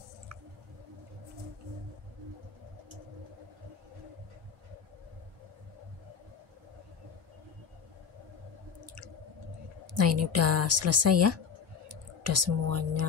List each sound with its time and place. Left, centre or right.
8.8 s drip: right
9.9 s a woman's voice: right
11.9 s a sound: right